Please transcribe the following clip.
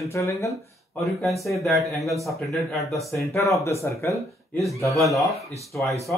Central angle, or you can say that angle subtended at the center of the circle is double of, is twice.